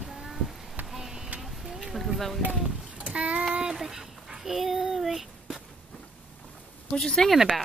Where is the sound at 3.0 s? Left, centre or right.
Right.